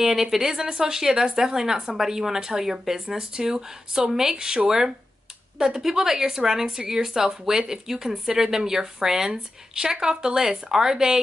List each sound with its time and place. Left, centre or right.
0.0 s speech: centre